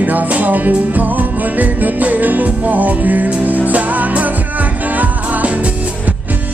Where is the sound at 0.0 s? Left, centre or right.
Right.